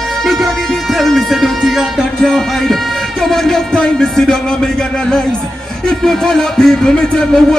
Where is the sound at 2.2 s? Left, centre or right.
Centre.